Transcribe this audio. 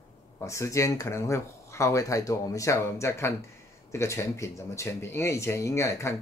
时间可能会耗费太多，我们下回我们再看这个全品怎么全品，因为以前应该也看。